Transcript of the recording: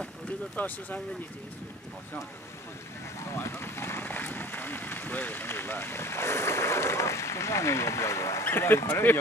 我觉得到13分就结束。好像是，所以很有赖。现在呢也比较有赖，反正也。